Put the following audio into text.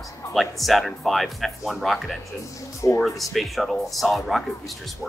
Like the Saturn V F1 rocket engine or the Space Shuttle solid rocket boosters were.